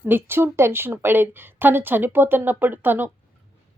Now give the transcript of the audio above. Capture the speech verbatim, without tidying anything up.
నిత్యం టెన్షన్ పడేది. తను చనిపోతున్నప్పుడు తను.